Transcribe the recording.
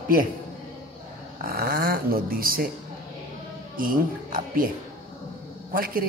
Pie. Ah, nos dice hincapié. ¿Cuál cree?